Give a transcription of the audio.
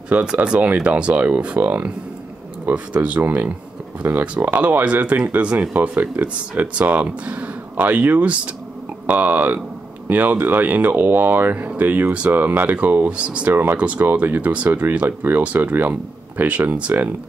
So that's the only downside with the zooming with the Nextbot. Otherwise, I think this isn't perfect. It's I used you know, like in the OR, they use a medical stereomicroscope that you do surgery, like real surgery on patients, and